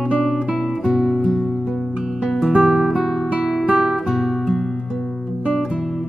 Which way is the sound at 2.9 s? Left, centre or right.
Centre.